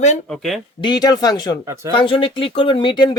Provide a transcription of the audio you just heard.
ওকে। Digital function, ফাংশনে click করবেন, meet and.